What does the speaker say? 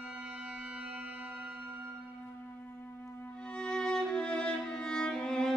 (no speech)